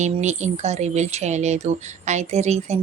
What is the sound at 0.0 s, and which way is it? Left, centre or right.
Speech, right.